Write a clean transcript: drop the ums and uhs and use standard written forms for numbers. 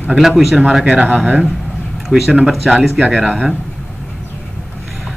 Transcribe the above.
अगला क्वेश्चन हमारा कह रहा है, क्वेश्चन नंबर 40 क्या कह रहा है?